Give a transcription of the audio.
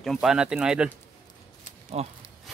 Yung paa natin mga idol. Oh.